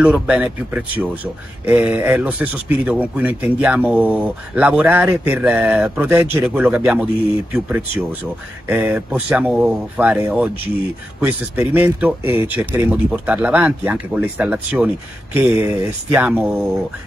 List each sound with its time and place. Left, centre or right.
0.0 s speech: centre
8.6 s speech: centre